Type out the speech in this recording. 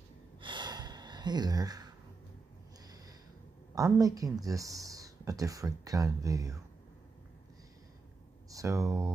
Hey there. I'm making this a different kind of video. So